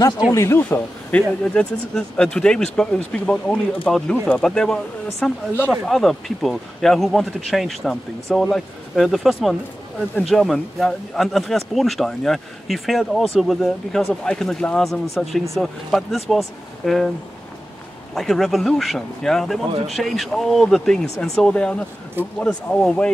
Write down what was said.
Not only Luther. Today we speak about only about Luther, but there were a lot of other people, yeah, who wanted to change something. So like the first one in German, yeah, Andreas Bodenstein, yeah, he failed also because of iconoclasm and such things. So, but this was like a revolution, yeah. They wanted to change all the things, and so they are. What is our way?